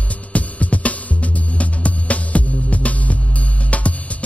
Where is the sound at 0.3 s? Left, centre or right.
Left.